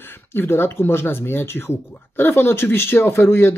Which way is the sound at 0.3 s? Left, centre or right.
Left.